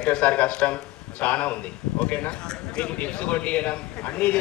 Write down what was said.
Sir కష్టం చాలా ఉంది, ఓకేనా? మీకు టిప్స్ కొట్టియడం అన్నీ.